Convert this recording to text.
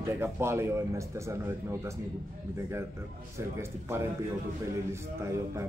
Mitenkään paljon, en mä sitä sano, että me oltaisiin niinku mitenkään selkeästi parempi oltu pelillisesti tai jotain.